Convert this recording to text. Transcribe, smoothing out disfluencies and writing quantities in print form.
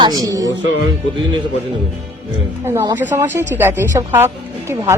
ওসব আমি প্রতিদিন এসে পছন্দ করি। হ্যাঁ। 9 মাসে 6 মাসেই ঠিক আছে, এইসব খাওয়া কি ভালো?